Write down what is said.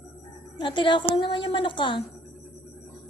Natilawak lang naman yung manok ah.